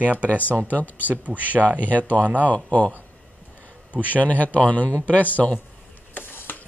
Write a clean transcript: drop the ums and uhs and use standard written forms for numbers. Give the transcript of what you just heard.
Tem a pressão tanto para você puxar e retornar, ó, puxando e retornando com pressão.